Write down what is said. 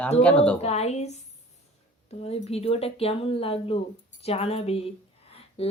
আমি কেন দেবো? গাইস, তোমাদের ভিডিওটা কেমন লাগলো জানাবে।